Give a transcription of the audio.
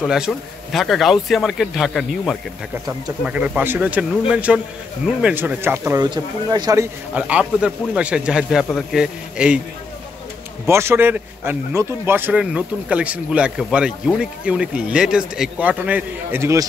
চলে আসুন Dhaka Gausia market, Dhaka new market, Dhaka Chandni Chowk মার্কেটের পাশে রয়েছে নূর ম্যানশন। নূর ম্যানশনের চারতলা রয়েছে পূর্ণিমা শাড়ি। আর আপনাদের পূর্ণিমা শাড়ি জাহেদ ভাই আপনাদেরকে এই বছরের নতুন কালেকশনগুলো একেবারে unique unique latest এই কটনের এই যেগুলো।